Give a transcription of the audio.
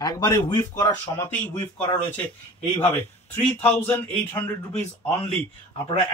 একবারে উইভ করার সময়তেই উইভ করা রয়েছে এইভাবে। 3800 rupees only. আপনারা।